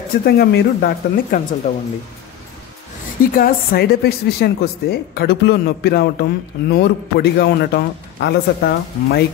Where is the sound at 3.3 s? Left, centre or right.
Left.